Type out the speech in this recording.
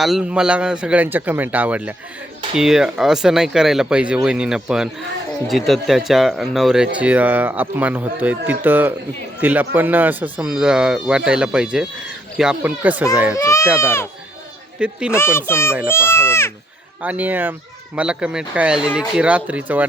काल मला सगळ्यांच्या कमेंट आवडल्या की असं नाही करायला पाहिजे वहिनीनं पण, जिथं त्याच्या नवऱ्याची अपमान होतोय तिथं तिला पण असं समजा वाटायला पाहिजे की आपण कसं जायचं त्या दारात, ते तिनं पण समजायला हवं म्हणून. आणि मला कमेंट काय आलेली की रात्रीचं वाट.